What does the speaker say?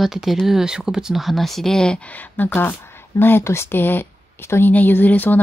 ててる植物の話で、なんか、苗として人にね、譲れそうな。